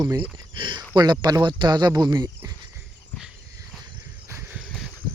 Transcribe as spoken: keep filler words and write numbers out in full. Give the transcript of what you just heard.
ಭೂಮಿ, ಒಳ್ಳೆ ಫಲವತ್ತಾದ ಭೂಮಿ.